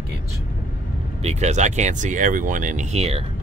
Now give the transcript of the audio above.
Because I can't see everyone in here.